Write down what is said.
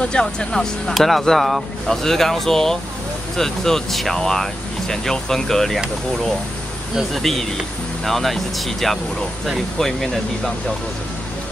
都叫我陈老师啦。陈老师好。老师刚刚说这座桥啊，以前就分隔两个部落，这是力里，然后那里是七家部落。这里会面的地方叫做什么？